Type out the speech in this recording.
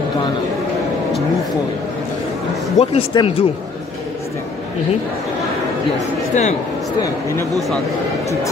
Ghana to move forward. What can STEM do? STEM. Yes, STEM enables us to